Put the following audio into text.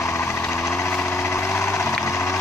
(no speech)